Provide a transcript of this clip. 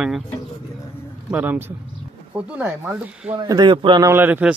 आराम से। फोटो नहीं माल तो ये देखिए पुराना वाला रिफ्रेश।